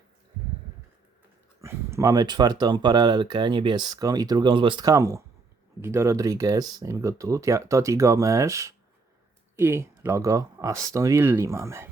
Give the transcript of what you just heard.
Mamy czwartą paralelkę niebieską i drugą z West Hamu. Guido Rodriguez, go tu, Toti Gomes i logo Aston Villa mamy.